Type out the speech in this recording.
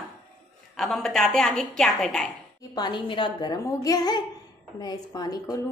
अब हम बताते हैं आगे क्या करना है। ये पानी मेरा गर्म हो गया है, मैं इस पानी को लूँ।